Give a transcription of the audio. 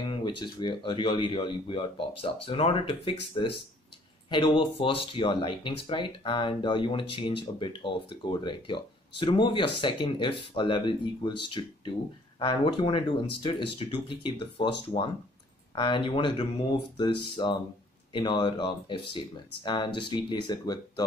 Which is where a really, really weird pops up. So in order to fix this, head over first to your lightning sprite, and you want to change a bit of the code right here. So remove your second if a level equals to 2, and what you want to do instead is to duplicate the first one, and you want to remove this inner if statements and just replace it with the